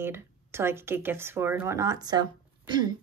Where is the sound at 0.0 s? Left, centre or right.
Centre.